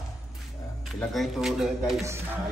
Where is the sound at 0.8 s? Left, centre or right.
Centre.